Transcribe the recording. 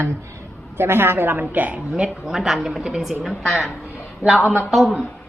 ใช่ไหมฮะเวลามันแก่เม็ดของมะดันเนี่ยมันจะเป็นสีน้ำตาล เราเอามาต้ม